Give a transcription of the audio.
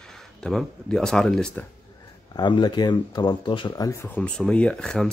تمام. دي أسعار الليستة عامله كام؟ 18500.